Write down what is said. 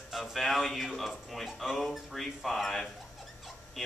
A value of 0.035.